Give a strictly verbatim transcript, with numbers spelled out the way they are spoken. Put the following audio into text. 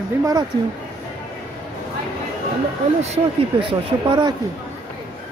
Bem baratinho. Olha, olha só aqui, pessoal. Deixa eu parar aqui.